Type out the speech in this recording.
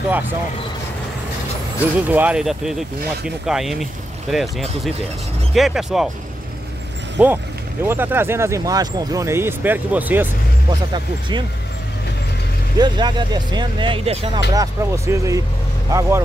Situação dos usuários da 381 aqui no KM 310. Ok, pessoal? Bom, eu vou estar trazendo as imagens com o drone aí. Espero que vocês possam estar curtindo. Desde já agradecendo, né? E deixando um abraço para vocês aí. Agora.